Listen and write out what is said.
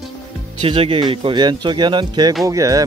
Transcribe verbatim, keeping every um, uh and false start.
지적이 있고 왼쪽에는 계곡에.